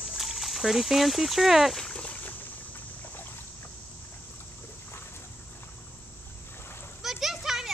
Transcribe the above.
Pretty fancy trick. But this time